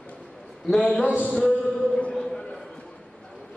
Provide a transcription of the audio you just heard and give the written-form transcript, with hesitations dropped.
Mais lorsque